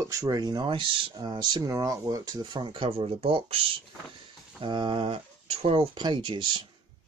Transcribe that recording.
Looks really nice. Similar artwork to the front cover of the box. 12 pages.